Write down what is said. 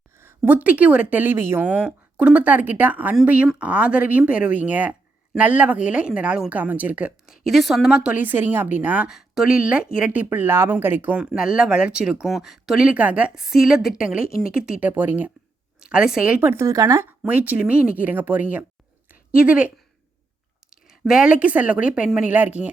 புத்திக்கு ஒரு தெளிவையும் குடும்பத்தார்கிட்ட அன்பையும் ஆதரவையும் பெறுவீங்க. நல்ல வகையில் இந்த நாள் உங்களுக்கு அமைஞ்சிருக்கு. இது சொந்தமாக தொழில் செய்கிறீங்க அப்படின்னா தொழிலில் இரட்டிப்பு லாபம் கிடைக்கும், நல்ல வளர்ச்சி இருக்கும். தொழிலுக்காக சில திட்டங்களை இன்றைக்கி தீட்ட போகிறீங்க. அதை செயல்படுத்துவதற்கான முயற்சியிலுமே இன்றைக்கி இறங்க போகிறீங்க. இதுவே வேலைக்கு செல்லக்கூடிய பெண்மணிகளாக இருக்கீங்க.